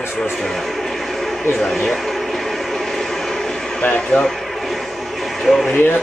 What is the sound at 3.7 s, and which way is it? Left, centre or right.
Speech, left.